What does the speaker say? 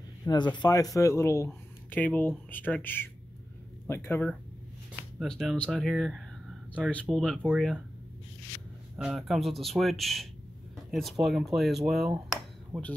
It has a 5-foot little cable stretch like cover that's down the side here. It's already spooled up for you. Comes with the switch. It's plug and play as well, which is